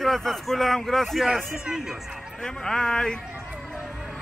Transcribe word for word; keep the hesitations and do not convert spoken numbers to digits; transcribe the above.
Gracias, כולם, gracias. Niños. ביי.